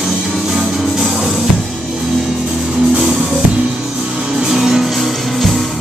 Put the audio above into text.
(no speech)